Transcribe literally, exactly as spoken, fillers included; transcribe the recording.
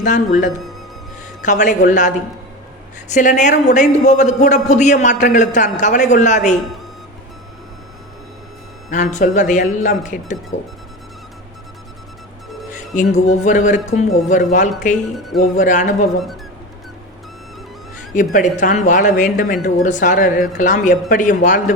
தான் உள்ளது. கவலை கொள்ளாதே. சில நேரம் உடைந்து போவது கூட புதிய மாற்றங்களுக்குத்தான். கவலை கொள்ளாதே. நான் சொல்வதையெல்லாம் கேட்டுக்கோ. இங்கு ஒவ்வொருவருக்கும் ஒவ்வொரு வாழ்க்கை, ஒவ்வொரு அனுபவம். இப்படித்தான் வாழ வேண்டும் என்று ஒரு சாரர் இருக்கலாம். எப்படியும் வாழ்ந்து.